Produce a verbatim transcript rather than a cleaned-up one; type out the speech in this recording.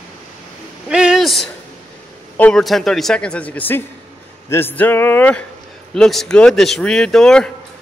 Is over ten thirty seconds, as you can see. This door looks good. This rear door.